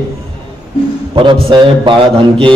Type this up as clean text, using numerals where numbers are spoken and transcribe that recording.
परब साहेब, बाळा धानके.